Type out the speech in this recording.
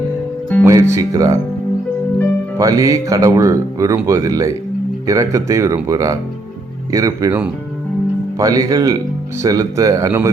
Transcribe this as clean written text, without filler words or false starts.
முயற்சிக்கிறார். பலி கடவுள் விரும்புவதில்லை, இரக்கத்தை விரும்புகிறார். இருப்பினும் பலிகள் செலுத்த அனுமதி.